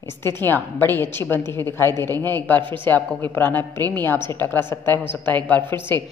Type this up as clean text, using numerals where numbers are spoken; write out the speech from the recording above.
स्थितियां बड़ी अच्छी बनती हुई दिखाई दे रही हैं। एक बार फिर से आपको कोई पुराना प्रेमी आपसे टकरा सकता है। हो सकता है एक बार फिर से।